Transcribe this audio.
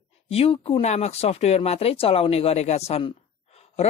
युकु नामक सफ्टवेयर मात्रै चलाउने गरेका छन्। र।